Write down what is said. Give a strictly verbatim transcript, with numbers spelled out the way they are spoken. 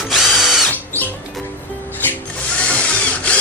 (no speech)